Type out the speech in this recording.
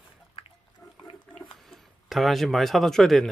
닭 간식 많이 사다 줘야 되겠네.